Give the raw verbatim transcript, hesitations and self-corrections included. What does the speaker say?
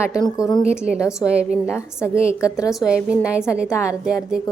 वाटण करून घेतलेलं सोयाबीनला. सगळे एकत्र सोयाबीन नाही झाले तर अर्धे अर्धे.